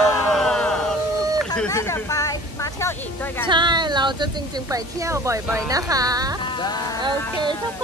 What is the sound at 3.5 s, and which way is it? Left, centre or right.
Speech, centre.